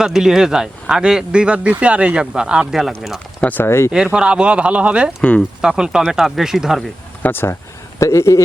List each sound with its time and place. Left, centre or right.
0.0 s speech: centre
3.4 s speech: left
3.7 s speech: left
3.9 s speech: centre
7.2 s speech: left
7.9 s speech: left